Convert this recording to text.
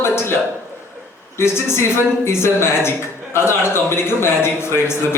പറ്റില്ല. Listin Stephen is a magic. അതാണ് കമ്പനിക്ക് മാജിക് ഫ്രെയിംസ് എന്ന്.